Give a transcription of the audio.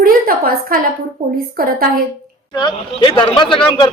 पुढील तपास खालापूर पोलीस करत आहेत. हे धर्माचं काम करतात.